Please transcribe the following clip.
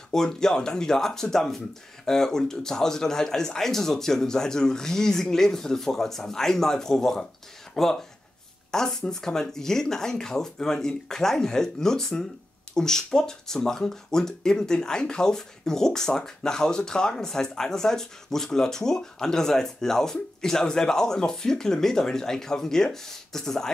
Und dann wieder abzudampfen und zu Hause dann halt alles einzusortieren und so halt so einen riesigen Lebensmittelvorrat zu haben, einmal pro Woche. Aber erstens kann man jeden Einkauf, wenn man ihn klein hält, nutzen, um Sport zu machen und eben den Einkauf im Rucksack nach Hause tragen. Das heißt einerseits Muskulatur, andererseits Laufen. Ich laufe selber auch immer 4 Kilometer, wenn ich einkaufen gehe. Das ist das